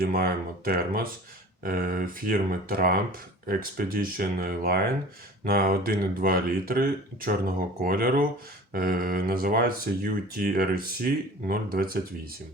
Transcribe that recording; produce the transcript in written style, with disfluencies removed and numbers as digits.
Маємо термос фірми Trump Expedition Line на 1,2 літри чорного кольору. Називається UTRC 028.